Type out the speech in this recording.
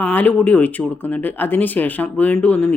പാല് കൂടി ഒഴിച്ചു കൊടുക്കുന്നുണ്ട്. അതിനുശേഷം വീണ്ടും ഒന്ന്.